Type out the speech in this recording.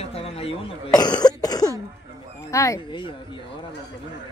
Estaban ahí uno, pues. Ay. Ella, y ahora lo mismo.